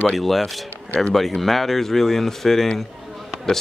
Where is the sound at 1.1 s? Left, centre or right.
Centre.